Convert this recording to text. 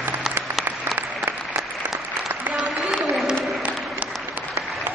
Yang Liu.